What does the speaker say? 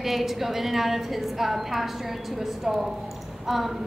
Day to go in and out of his pasture into a stall.